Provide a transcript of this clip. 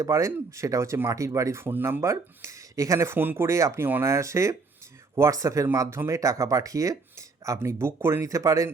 পারেন, সেটা হচ্ছে মাটির বাড়ির ফোন নাম্বার। এখানে ফোন করে আপনি অনায়াসে হোয়াটসঅ্যাপের মাধ্যমে টাকা পাঠিয়ে আপনি বুক করে নিতে পারেন।